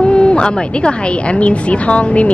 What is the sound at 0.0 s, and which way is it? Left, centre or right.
A woman's voice, left.